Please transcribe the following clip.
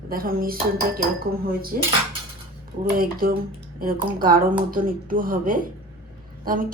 দেখো মিশ্রণটা কীরকম হয়েছে, পুরো একদম এরকম গাঢ় মতন একটু হবে। তা আমি।